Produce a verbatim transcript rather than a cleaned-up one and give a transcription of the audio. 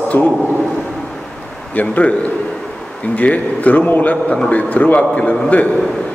என்று இங்கே திருமூலர் தன்னுடைய திருவாக்கிலிருந்து.